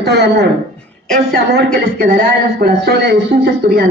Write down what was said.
Todo amor, ese amor que les quedará en los corazones de sus estudiantes.